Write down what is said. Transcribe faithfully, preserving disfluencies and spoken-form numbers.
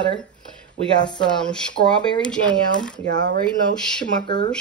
We got some strawberry jam. Y'all already know Smuckers.